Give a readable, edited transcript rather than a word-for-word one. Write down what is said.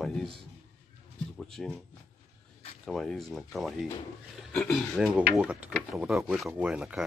Hizi zipo chini kama hizi na kama hii. Lengo huwa katika tunapotaka kuweka huwa inakaa.